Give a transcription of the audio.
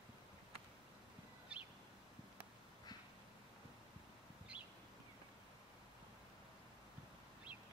(no speech)